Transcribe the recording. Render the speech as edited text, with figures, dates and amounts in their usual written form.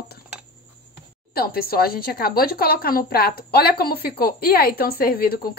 Então, pessoal, a gente acabou de colocar no prato. Olha como ficou. E aí, tão servido com